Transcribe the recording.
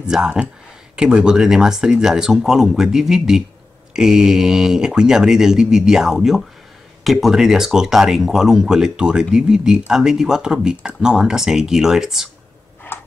Che voi potrete masterizzare su un qualunque DVD e quindi avrete il DVD audio che potrete ascoltare in qualunque lettore DVD a 24 bit 96 kHz.